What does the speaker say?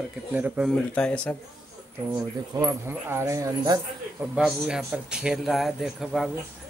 कितने रुपए में मिलता है ये सब। तो देखो अब हम आ रहे हैं अंदर और बाबू यहाँ पर खेल रहा है। देखो बाबू।